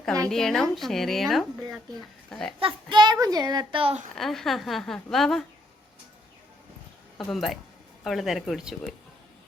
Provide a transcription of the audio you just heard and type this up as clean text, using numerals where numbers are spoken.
Comment ചെയ്യണം, share ചെയ്യണം. അതെ. സബ്സ്ക്രൈബും ചെയ്യണം കേട്ടോ. ആഹാ, വാ വാ. അപ്പം ബൈ. അവൾ തിരക്ക് പിടിച്ചു പോയി.